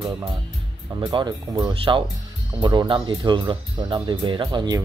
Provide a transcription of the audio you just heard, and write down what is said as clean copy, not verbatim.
Rồi mà mới có được con Pro 6. Con Pro 5 thì thường rồi, Pro 5 thì về rất là nhiều.